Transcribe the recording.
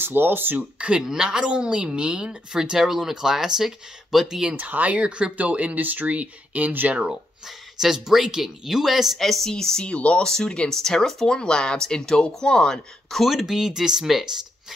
Lawsuit could not only mean for Terra Luna Classic, but the entire crypto industry in general. It says, breaking, US SEC lawsuit against Terraform Labs and Do Kwon could be dismissed.